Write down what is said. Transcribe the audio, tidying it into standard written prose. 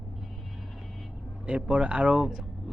এরপর আরও।